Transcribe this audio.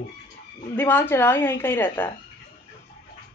दिमाग चलाओ, यहीं कहीं रहता है।